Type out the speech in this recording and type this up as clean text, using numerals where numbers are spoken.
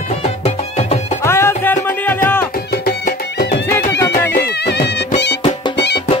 آیا سیر منڈی آلیا۔ ٹھیک کم ہے جی۔